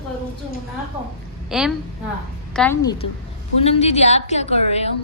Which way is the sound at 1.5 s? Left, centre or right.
Centre.